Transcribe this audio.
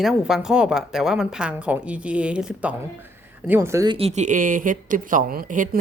นะหูฟังครอบอะแต่ว่ามันพังของ EGA H12 อันนี้ผมซื้อ EGA H12 H1